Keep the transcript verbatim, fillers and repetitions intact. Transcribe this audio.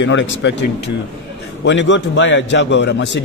You're not expecting to. When you go to buy a Jaguar or a Mercedes,